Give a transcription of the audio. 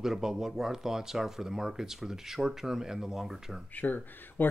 Bit about what our thoughts are for the markets for the short term and the longer term. Sure. Well,